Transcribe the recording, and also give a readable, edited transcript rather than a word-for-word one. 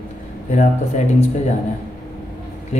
फिर आपको सेटिंग्स पे जाना है।